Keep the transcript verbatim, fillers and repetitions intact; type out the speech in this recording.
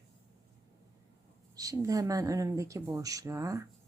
Şimdi hemen önümdeki boşluğa.